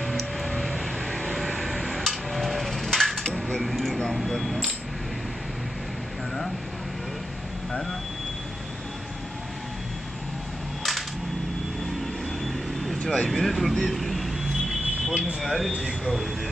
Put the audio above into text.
गर्मी में काम करना है ना, है ना। ये चढ़ाई भी नहीं टुरदी इतनी, खोलने में ठीक हो।